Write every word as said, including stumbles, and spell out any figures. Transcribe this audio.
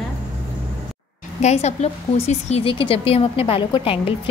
Guys आप लोग कोशिश कीजिए कि जब भी हम अपने बालों को टैंगल फ्री।